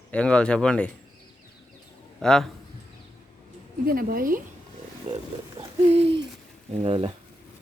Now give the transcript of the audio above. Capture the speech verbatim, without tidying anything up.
ఏం కావాలి చెప్పండి. ఆ? ఇదేనా బాయి? ఏం కావాలే.